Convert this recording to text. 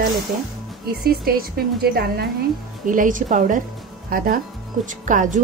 लेते हैं। इसी स्टेज पे मुझे डालना है इलायची पाउडर आधा, कुछ काजू।